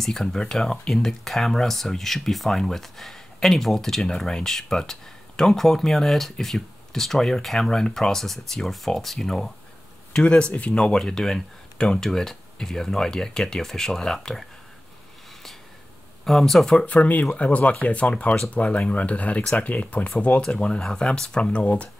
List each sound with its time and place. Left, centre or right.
0.0 s speech: centre
10.1 s speech: left
16.3 s speech: centre
16.8 s speech: left